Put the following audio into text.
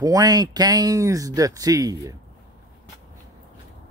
0.15 de tir.